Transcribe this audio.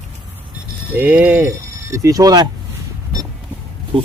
เอ๊ะอีซีโชว์หน่อย